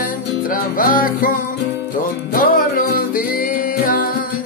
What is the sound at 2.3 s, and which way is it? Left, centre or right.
Music, left.